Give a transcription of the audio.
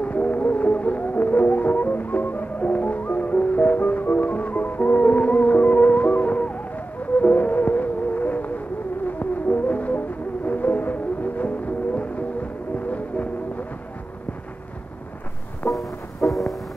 (no speech)